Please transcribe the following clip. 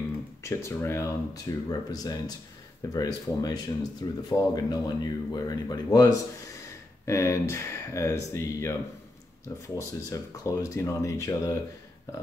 Chits around to represent the various formations through the fog, and no one knew where anybody was. And as the forces have closed in on each other,